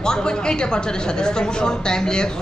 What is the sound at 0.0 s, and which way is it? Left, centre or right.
A woman's voice, centre.